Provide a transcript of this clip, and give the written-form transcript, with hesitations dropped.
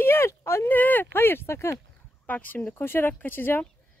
Hayır anne. Hayır sakın. Bak şimdi koşarak kaçacağım.